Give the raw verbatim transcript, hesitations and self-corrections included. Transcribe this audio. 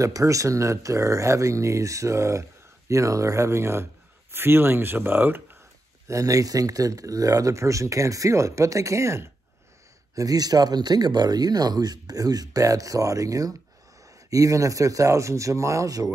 The person that they're having these, uh, you know, they're having a feelings about, and they think that the other person can't feel it, but they can. If you stop and think about it, you know who's who's bad thoughting you, even if they're thousands of miles away.